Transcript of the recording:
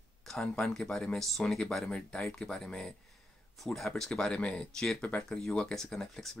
खान पान के बारे में, सोने के बारे में, डाइट के बारे में, फूड हैबिट्स के बारे में, चेयर पे बैठकर योगा कैसे करना है, फ्लेक्सिबल।